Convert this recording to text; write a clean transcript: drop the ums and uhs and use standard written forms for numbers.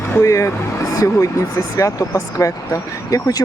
Святкує сьогодні це свято Паскветта. Я хочу